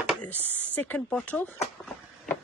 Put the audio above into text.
second bottle.